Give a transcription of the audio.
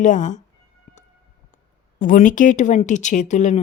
ఇలా వణికేటువంటి చేతులను.